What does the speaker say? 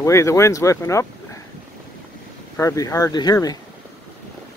The way the wind's whipping up, probably hard to hear me.